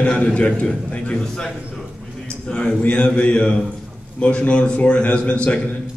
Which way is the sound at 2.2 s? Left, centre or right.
Centre.